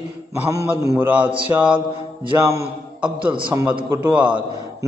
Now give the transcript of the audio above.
Muhammad Murad Sial, Jam Abdul Samad Kotwal.